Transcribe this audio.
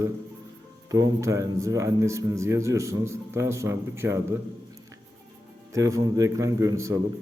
Doğum tarihinizi ve anne isminizi yazıyorsunuz. Daha sonra bu kağıdı telefonunuzda ekran görüntüsü alıp